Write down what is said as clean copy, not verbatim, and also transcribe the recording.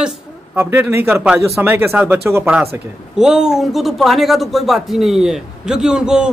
Update नहीं कर पाए जो समय के साथ बच्चों को पढ़ा सके। वो उनको तो पढ़ाने का तो कोई बात ही नहीं है, जो कि उनको।